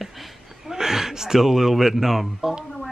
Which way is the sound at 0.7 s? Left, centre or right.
Centre.